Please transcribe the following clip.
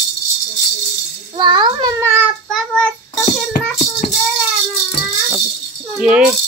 वाह मम्मा, आपका पर्स तो कितना सुंदर है मम्मा। अब ये।